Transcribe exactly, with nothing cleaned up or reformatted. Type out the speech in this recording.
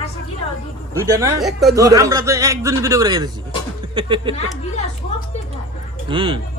দুইটা না? একটা দুইটা। আমরা তো একজনই দুটো করে খেতেছি। হুম।